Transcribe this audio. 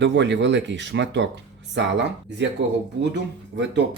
Доволі великий шматок сала, з якого буду витоптувати.